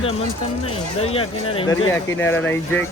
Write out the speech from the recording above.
મંથન નહીં, દરિયા કિનારે. દરિયા કિનારાના એન્જોય.